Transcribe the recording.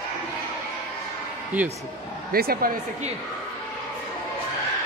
Isso. Vê se aparece aqui.